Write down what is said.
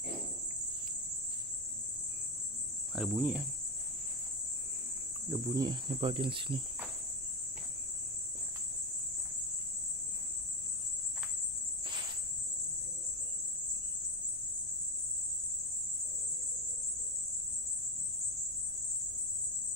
Ada bunyi kan? Ada bunyi di bahagian sini.